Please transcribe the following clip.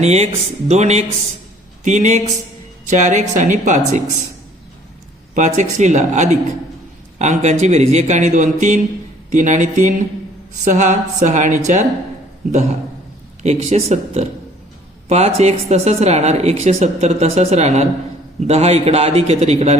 आणि x, 2 x, 3 x, 4 x आणि 5 x. 5 x लिहिला, अधिक अंकांची बेरीज, 1 आणि 2 3, 3 आणि 3 6, 6 आणि 4 10, 170. 5 एक्स तसंच राहणार, 170 तसाच राहणार, 10 इकडं अधिक आहे तर इकडं.